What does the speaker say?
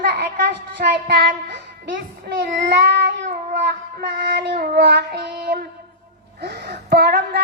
The Accursed Shaitan. Bismillahir Rahmanir Rahim. পরম।